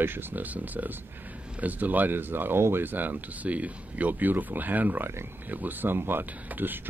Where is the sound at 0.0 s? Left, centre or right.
Right.